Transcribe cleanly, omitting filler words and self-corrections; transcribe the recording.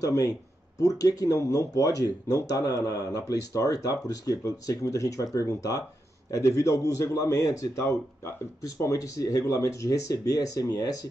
Também por que que não pode, não tá na Play Store, tá? Por isso que eu sei que muita gente vai perguntar. É devido a alguns regulamentos e tal, principalmente esse regulamento de receber SMS.